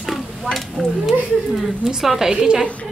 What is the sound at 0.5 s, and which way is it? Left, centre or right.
A woman's voice, centre.